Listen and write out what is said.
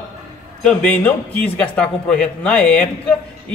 Também não quis gastar com o projeto na época.